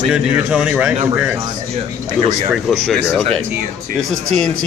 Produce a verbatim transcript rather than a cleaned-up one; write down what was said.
Good to you, Tony, right? Number of times, yeah. Little sprinkle of sugar. Okay. This is T N T. This is T N T.